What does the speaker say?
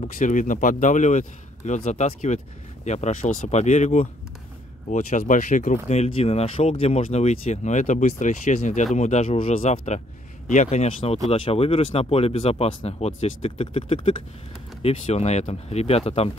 Буксир, видно, поддавливает, лед затаскивает. Я прошелся по берегу. Вот сейчас большие крупные льдины нашел, где можно выйти. Но это быстро исчезнет, я думаю, даже уже завтра. Я, конечно, вот туда сейчас выберусь на поле безопасно. Вот здесь тык-тык-тык-тык-тык. И все на этом. Ребята там.